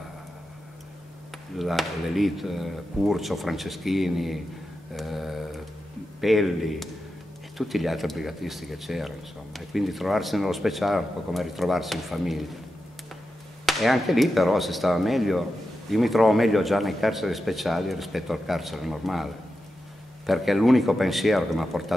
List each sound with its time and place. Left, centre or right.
1.6 s speech: centre
4.9 s a sound: centre
6.2 s speech: centre
13.7 s speech: centre